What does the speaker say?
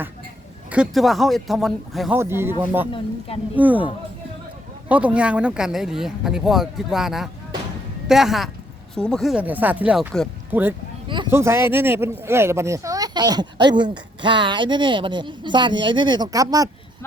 คือถือว่าเฮาเอ็ดทำมันให้เฮาดีดีกว่าบ่ สนับสนุนกันดี เออ เฮาต้องย่างไว้นำกันได้อีหลีอันนี้พ่อคิดว่านะ แต่หะสูมาคือกันกับชาติที่แล้วเกิดผู้ใด สงสัยไอ้เน่ๆเป็นเอ้ยแล้วบัดนี้ไอ้พึ่งขาไอ้เน่ๆบัดนี้ชาตินี้ไอ้เน่ๆต้องกลับมา